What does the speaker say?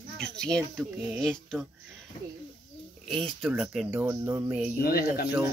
Yo siento que esto es lo que no me ayuda.